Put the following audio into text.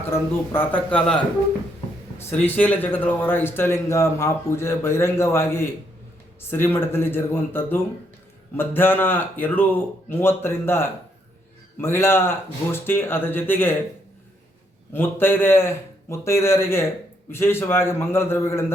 ರಂದು ಪ್ರಾತಃ ಕಾಲ ಶ್ರೀಶೈಲ ಜಗದಳವರ ಇಷ್ಟಲಿಂಗ ಮಹಾಪೂಜೆ ಬಹಿರಂಗವಾಗಿ ಶ್ರೀಮಠದಲ್ಲಿ ಜರುಗುವಂಥದ್ದು. ಮಧ್ಯಾಹ್ನ 2:30ರಿಂದ ಮಹಿಳಾ ಗೋಷ್ಠಿ, ಅದರ ಜೊತೆಗೆ ಮುತ್ತೈದೆಯರಿಗೆ ವಿಶೇಷವಾಗಿ ಮಂಗಲ ದ್ರವ್ಯಗಳಿಂದ.